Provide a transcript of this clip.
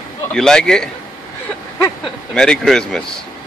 You like it? Merry Christmas.